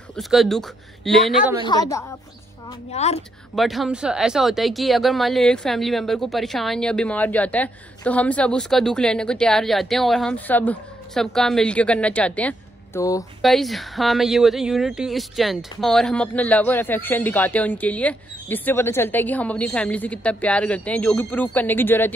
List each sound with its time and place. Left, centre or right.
0.1 s speech: centre
1.6 s a woman's voice: centre
3.5 s speech: centre